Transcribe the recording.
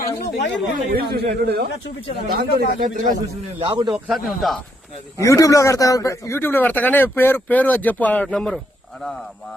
దాంతో నీకు అట్లా తిరగాల్సి వచ్చింది. నేను లేకుంటే ఒకసారి నేను ఉంటా. యూట్యూబ్ లో పెడతా కానీ పేరు అది చెప్పు, ఆ నంబరు. అన్నా మా.